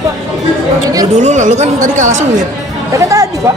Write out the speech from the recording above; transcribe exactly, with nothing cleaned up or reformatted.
Lu dulu lalu kan tadi kalah sulit. Ya kan tadi, Pak.